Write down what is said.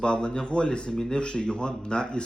Позбавлення волі, замінивши його на